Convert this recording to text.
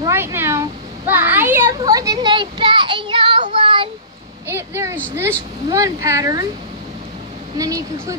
Right now. But I am holding a bat and y'all one. There is this one pattern, and then you can click.